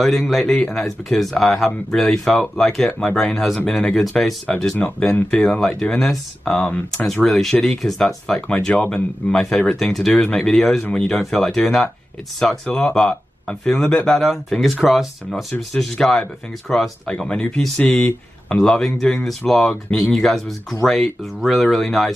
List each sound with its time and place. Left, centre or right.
0.3 s speech: centre
3.7 s speech: centre
4.0 s speech: centre
5.8 s speech: centre
17.1 s speech: centre